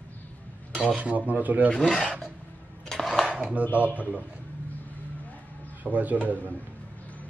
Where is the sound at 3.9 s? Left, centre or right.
Right.